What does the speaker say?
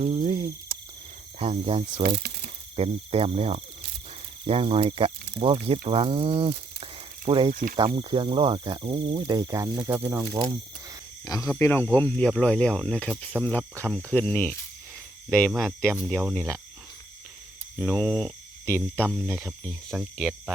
ย ทางอย่างสวย เป็นแต้มแล้ว อย่างน้อยกะบ่ผิดหวัง ผู้ใดสิตำเครื่องรอกะ โอ้ย ได้การนะครับพี่น้องผม เอาครับพี่น้องผม เรียบร้อยแล้วนะครับ สำหรับค่ำคืนนี้ ได้มาแต้มเดียวนี่แหละ หนูตีนต่ำนะครับ นี่สังเกตป